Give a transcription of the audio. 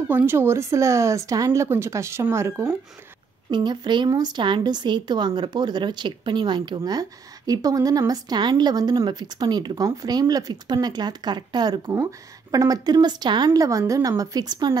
கொஞ்சம் ஒரு சில ஸ்டாண்டில் கொஞ்சம் கஷ்டமாக இருக்கும். நீங்கள் ஃப்ரேமும் ஸ்டாண்டும் சேர்த்து வாங்குறப்போ ஒரு தடவை செக் பண்ணி வாங்கிக்கோங்க. இப்போ வந்து நம்ம ஸ்டாண்டில் வந்து நம்ம ஃபிக்ஸ் பண்ணிகிட்ருக்கோம். ஃப்ரேமில் ஃபிக்ஸ் பண்ண கிளாத் கரெக்டாக இருக்கும். இப்போ நம்ம திரும்ப ஸ்டாண்டில் வந்து நம்ம ஃபிக்ஸ் பண்ண